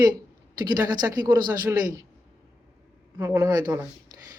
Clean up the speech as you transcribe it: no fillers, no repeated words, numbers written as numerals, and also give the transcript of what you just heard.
তুই কি ঢাকা চাকরি করস আসলেই? মনে হয় তো না।